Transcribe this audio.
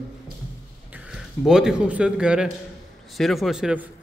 बहुत ही खूबसूरत घर है, सिर्फ़ और सिर्फ।